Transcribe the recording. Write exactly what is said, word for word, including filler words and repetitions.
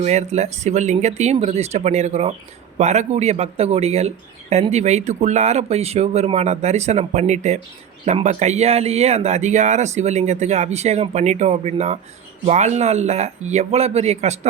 உயரத்தில் சிவலிங்கத்தையும் பிரதிஷ்டை பண்ணியிருக்கிறோம். வரக்கூடிய பக்த கோடிகள் நந்தி வயிற்றுக்குள்ளார போய் சிவபெருமானை தரிசனம் பண்ணிவிட்டு நம்ம கையாலேயே அந்த அதிகார சிவலிங்கத்துக்கு அபிஷேகம் பண்ணிட்டோம் அப்படின்னா வாழ்நாளில் எவ்வளோ பெரிய கஷ்டம்.